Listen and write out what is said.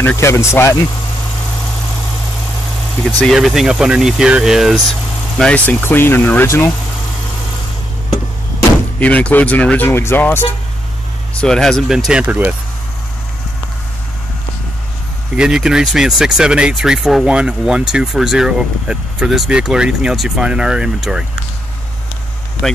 Kevin Slatton. You can see everything up underneath here is nice and clean and original. Even includes an original exhaust, so it hasn't been tampered with. Again, you can reach me at 678-341-1240 for this vehicle or anything else you find in our inventory.